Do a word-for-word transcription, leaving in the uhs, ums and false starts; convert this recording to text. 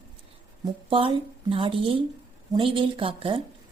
முப்பால் நாடியை முனைவேல் காக்க.